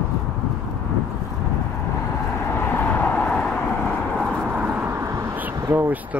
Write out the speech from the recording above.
С правой стороны.